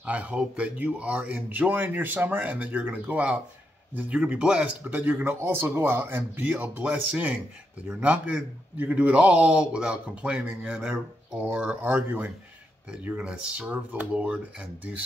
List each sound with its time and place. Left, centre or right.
0.0 s a man's voice: centre